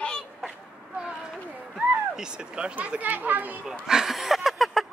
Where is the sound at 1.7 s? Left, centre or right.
Centre.